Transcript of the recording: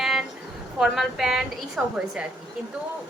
Formal pant এইসব হয়েছে আর কি। কিন্তু